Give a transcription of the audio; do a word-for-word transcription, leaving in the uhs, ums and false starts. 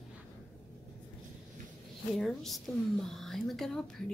Here's the mine. Look at how pretty.